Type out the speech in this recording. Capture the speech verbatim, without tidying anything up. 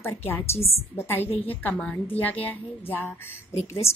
पर क्या चीज़ बताई गई है, कमांड दिया गया है या रिक्वेस्ट।